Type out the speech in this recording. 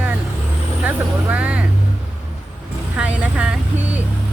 อนๆถ้าสมมติว่า ใครนะคะที่